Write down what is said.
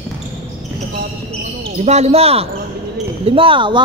Lima, lima. Lima.